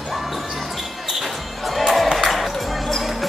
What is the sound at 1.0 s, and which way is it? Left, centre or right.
Basketball bounce, centre.